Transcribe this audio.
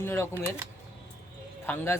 রকমের ফাঙ্গাস।